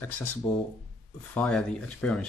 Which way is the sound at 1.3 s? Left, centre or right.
Centre.